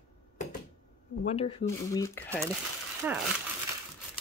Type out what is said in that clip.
Wonder who we could have.